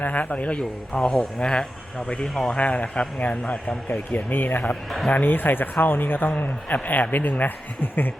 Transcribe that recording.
นะฮะ ตอนนี้เราอยู่ฮ6นะฮะ เราไปที่ฮ5นะครับ งานมหกรรมไก่เกลี่ยหนี้นะครับ งานนี้ใครจะเข้านี่ก็ต้องแอบแอบนิดนึงนะ